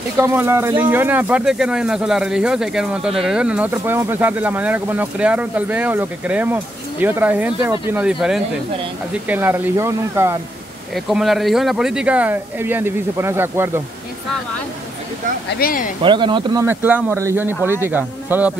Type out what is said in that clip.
Y como las religiones, aparte que no hay una sola religión, hay que hay un montón de religiones, nosotros podemos pensar de la manera como nos crearon tal vez, o lo que creemos, y otra gente opina diferente. Así que en la religión nunca, como en la religión y la política, es bien difícil ponerse de acuerdo. Ahí viene. Por eso que nosotros no mezclamos religión y política, solo